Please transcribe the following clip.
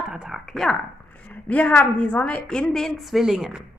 Vatertag, ja. Wir haben die Sonne in den Zwillingen.